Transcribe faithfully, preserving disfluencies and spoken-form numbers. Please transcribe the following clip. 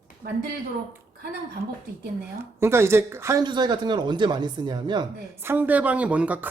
만들도록 하는 방법도 있겠네요. 그러니까 이제 하얀 주사위 같은 경우는 언제 많이 쓰냐면 네. 상대방이 뭔가.